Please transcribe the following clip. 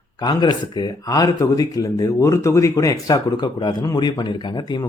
காங்கிரஸுக்கு 6 தொகுதிக்குலேருந்து ஒரு தொகுதி கூட எக்ஸ்ட்ரா கொடுக்கக்கூடாதுன்னு முடிவு பண்ணியிருக்காங்க திமுக.